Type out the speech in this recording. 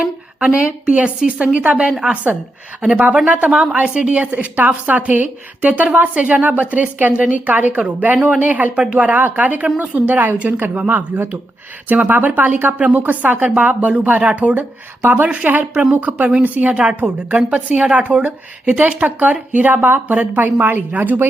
અને પીએસસી સંગીતાબેન આસલ અને ભાભરના તમામ આઈસીડીએસ સ્ટાફ સાથે તેતરવા સેજાના 32 કેન્દ્રની કાર્યકરો બહેનો અને હેલ્પર દ્વારા આ કાર્યક્રમનું સુંદર આયોજન કરવામાં આવ્યું હતું, જેમાં ભાભર પાલિકા પ્રમુખ સાકરબા બલુભા રાઠોડ, ભાભર શહેર પ્રમુખ પ્રવીણસિંહ રાઠોડ, ગણપતસિંહ રાઠોડ, હિતેશ ઠક્કર, હીરાબા, ભરતભાઈ માળી, રાજુભાઈ.